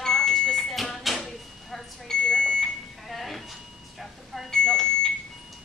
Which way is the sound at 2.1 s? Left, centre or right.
Centre.